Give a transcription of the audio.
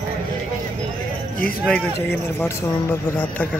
जिस भाई को चाहिए मेरे व्हाट्सएप नंबर पर राब्ता कर।